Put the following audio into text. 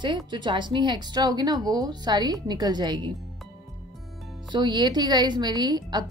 से जो चाशनी है एक्स्ट्रा होगी ना वो सारी निकल जाएगी। सो ये थी गाइस मेरी।